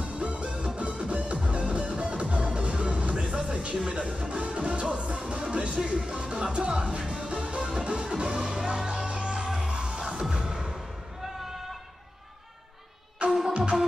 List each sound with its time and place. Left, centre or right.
0.0 s music: right
5.9 s speech: right
7.2 s music: right
13.2 s music: right